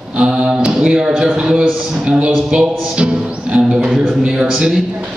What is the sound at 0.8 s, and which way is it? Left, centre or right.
Music, centre.